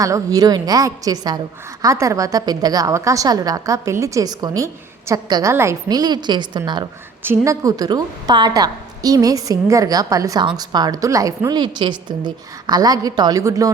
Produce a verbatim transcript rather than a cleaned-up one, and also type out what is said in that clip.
హీరోయిన్గా యాక్ట్ చేశారు. ఆ తర్వాత పెద్దగా అవకాశాలు రాక పెళ్లి చేసుకొని చక్కగా లైఫ్ని లీడ్ చేస్తున్నారు. చిన్న కూతురు పాట, ఈమె సింగర్గా పలు సాంగ్స్ పాడుతూ లైఫ్ను లీడ్ చేస్తుంది. అలాగే టాలీవుడ్లో.